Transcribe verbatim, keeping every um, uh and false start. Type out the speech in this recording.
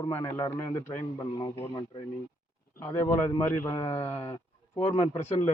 Foreman எல்லாருமே வந்து drain பண்ணணும், ஃபோர்மேன் ட்ரைனிங். அதே போல் இது மாதிரி ஃபோர்மேன் ப்ரெசென்ட்டில்.